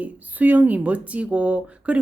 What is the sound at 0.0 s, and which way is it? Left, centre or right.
Speech, right.